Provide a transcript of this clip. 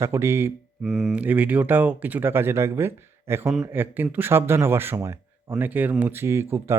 করি এই ভিডিওটাও কিছুটা কাজে লাগবে। এখন এক কিন্তু সাবধান হওয়ার সময়। অনেকের মুচি খুব।